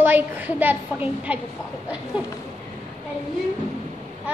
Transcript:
Like that fucking type of. And you?